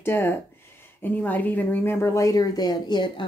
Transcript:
Up. And you might even remember later that it